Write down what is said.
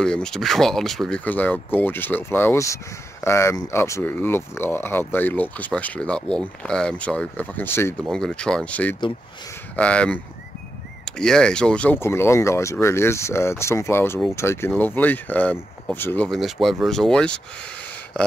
Liliums, to be quite honest with you, because they are gorgeous little flowers. Absolutely love how they look, especially that one. So if I can seed them, I'm going to try and seed them. Yeah, it's all coming along, guys. It really is. The sunflowers are all taking lovely. Obviously loving this weather as always.